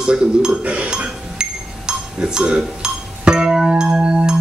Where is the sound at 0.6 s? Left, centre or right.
Right.